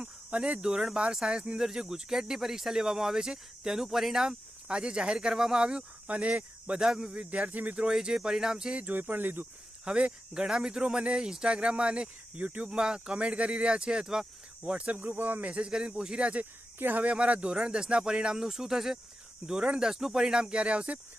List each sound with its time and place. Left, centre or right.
0.0 s speech: right
6.8 s speech: centre
7.2 s speech: right
7.9 s speech: centre
8.7 s speech: right
9.8 s speech: right
14.6 s speech: right
15.0 s speech: right
15.4 s speech: centre
16.7 s speech: right
17.0 s speech: right; by 18.9 s centre
19.4 s speech: centre
19.8 s speech: centre; by 21.0 s right